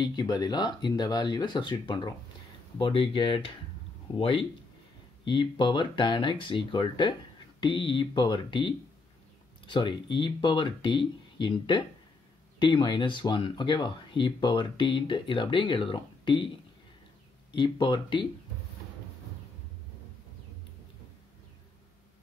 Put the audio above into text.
டிக்கு பதிலாக இந்த வேல்யூவை சப்ஸ்டியூட் பண்ணுறோம். What do you get? Y e power tan x equal to t e power t, sorry, e power t into t minus 1. ஓகேவா? E power t into இதை அப்படியே இங்கே எழுதுகிறோம், t e power t.